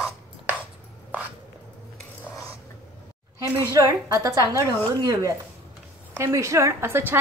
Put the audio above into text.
हे मिश्रण आता चांगलं ढवळून घेऊयात. हे मिश्रण असं छान.